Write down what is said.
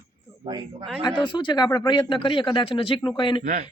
આ તો શું છે કે આપણે પ્રયત્ન કરીએ, કદાચ નજીકનું કંઈ. ના.